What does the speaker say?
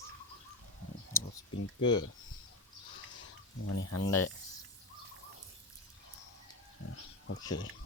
สปริงเกอร์ มันนี่หันได้ โอเค